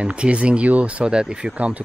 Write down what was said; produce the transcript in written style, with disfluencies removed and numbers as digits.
And teasing you so that if you come to